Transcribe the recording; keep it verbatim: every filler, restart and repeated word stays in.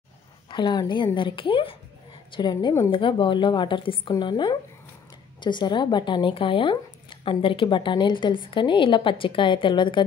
Hello అండి అందరికీ. చూడండి, ముందుగా బౌల్లో వాటర్ తీసుకున్నాను. చూసారా, బఠానీకాయ. అందరికీ బఠానీలు తెలుసు కానీ ఇలా పచ్చికాయ తెలియదు కదా.